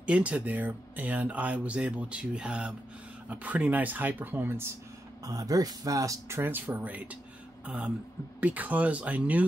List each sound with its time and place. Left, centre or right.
0.0 s speech: centre
5.2 s speech: right; by 9.4 s centre